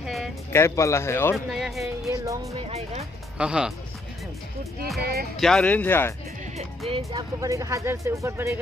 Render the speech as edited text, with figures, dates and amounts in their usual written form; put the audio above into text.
है। कैप वाला है और नया है, ये लॉन्ग में आएगा। हाँ हाँ। कुर्ती है। क्या रेंज है? रेंज आपको पड़ेगा 1000 से ऊपर पड़ेगा।